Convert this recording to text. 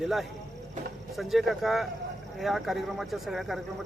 आहे. संजय काका या कार्यक्रमाच्या सगळ्या कार्यक्रमाच्या.